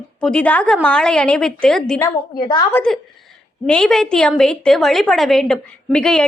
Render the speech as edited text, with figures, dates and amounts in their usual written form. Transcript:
புதிதாக மாலை அணிவித்து தினமும் ஏதாவது நெய்வேத்தியம் வைத்து வழிபட வேண்டும். மிக.